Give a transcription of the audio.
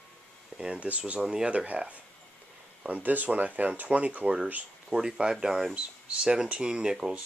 And this was on the other half. On this one I found 20 quarters, 45 dimes, 17 nickels,